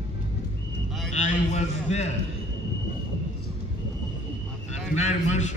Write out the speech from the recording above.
I was there at Nile Mansion.